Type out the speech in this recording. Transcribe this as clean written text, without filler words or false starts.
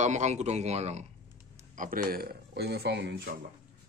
Maxan kuton ko ŋa. Après, o yime famu, inchallah.